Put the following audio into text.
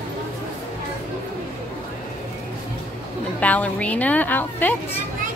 The ballerina outfit.